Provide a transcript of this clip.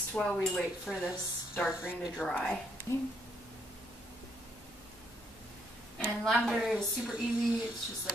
While we wait for this dark green to dry. And lavender is super easy. It's just like